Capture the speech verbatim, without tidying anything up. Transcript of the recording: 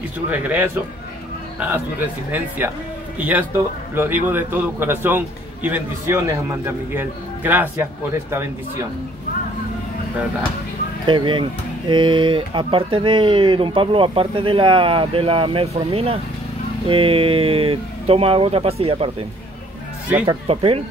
Y su regreso a su residencia. Y esto lo digo de todo corazón y bendiciones, Amanda Miguel. Gracias por esta bendición, ¿verdad? Qué bien. Eh, aparte de don Pablo, aparte de la, de la metformina, eh, ¿toma otra pastilla aparte? Sí. ¿La Captopril?